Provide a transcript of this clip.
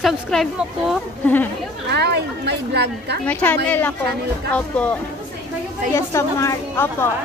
Subscribe mo ko. Ah, may vlog ka? May channel ako. Channel ka? Opo. Fiesta Mart. Opo.